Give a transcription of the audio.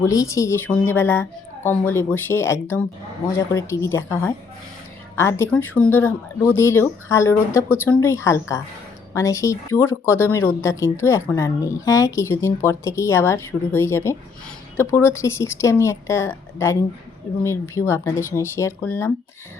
বলেইছি যে সন্ধেবেলা কম্বলে বসে একদম মজা করে টিভি দেখা হয়। আর দেখুন সুন্দর রোদ এলেও রোদটা প্রচণ্ডই হালকা, মানে সেই জোর কদমে রোদটা কিন্তু এখন আর নেই। হ্যাঁ, কিছুদিন পর থেকেই আবার শুরু হয়ে যাবে। তো পুরো 360 আমি একটা ডাইনিং রুমের ভিউ আপনাদের সঙ্গে শেয়ার করলাম।